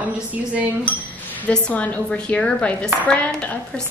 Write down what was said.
I'm just using this one over here by this brand. I personally